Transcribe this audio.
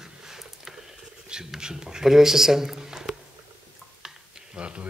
Si musím pořídit. Podívej se sem. No, to.